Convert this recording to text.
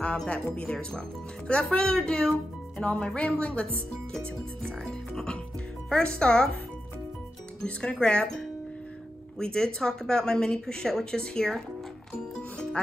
That will be there as well. So without further ado, and all my rambling, let's get to what's inside. First off, I'm just gonna grab, we did talk about my mini pochette, which is here.